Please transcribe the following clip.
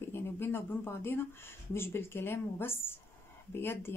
يعني بينا وبين بعضينا، مش بالكلام وبس بجد.